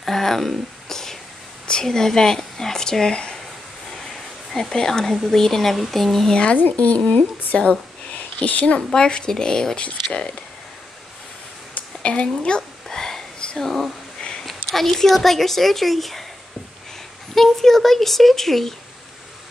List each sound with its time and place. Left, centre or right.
0.0 s a sound: centre
1.7 s speech: centre
4.6 s speech: centre
6.5 s speech: left; by 9.8 s centre
12.0 s speech: left
12.8 s a sound: centre
13.6 s speech: centre
17.3 s speech: centre